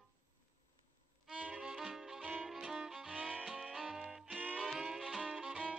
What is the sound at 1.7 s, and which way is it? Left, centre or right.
Music, centre.